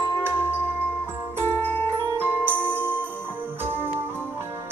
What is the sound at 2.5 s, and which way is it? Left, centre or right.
Music, right.